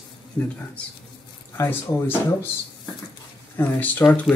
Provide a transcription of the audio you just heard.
in advance. Ice always helps. And I start with